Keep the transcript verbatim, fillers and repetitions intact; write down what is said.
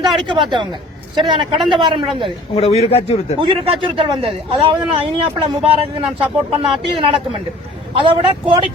அடிக்க பார்த்தவங்க. சரிதானே? கடந்த வாரம் நடந்தது. உங்களோட உயிருக்கு அச்சுறுத்தல். உயிருக்கு அச்சுறுத்தல் வந்தது. அதாவது நான் இனியாப்புல முபாரக்கு நான் சப்போர்ட் பண்ணாட்டி இது நடக்கும் என்று. அதை விட கோடி.